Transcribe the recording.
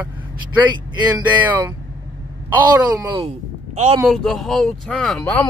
straight in damn auto mode almost the whole time. I'm